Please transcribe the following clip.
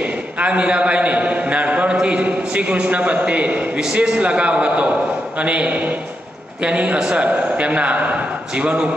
આ મીરાબાઈને નાનપણથી જ શ્રી કૃષ્ણ પ્રત્યે વિશેષ લગાવ હતો અને તેની અસર તેમના જીવન ઉપર.